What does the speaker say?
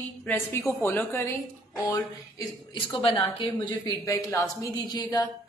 Recipe को follow करें और इसको बना के मुझे फीडबैक लाजमी दीजिएगा।